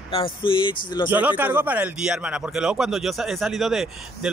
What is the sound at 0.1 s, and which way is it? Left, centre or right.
Speech, left.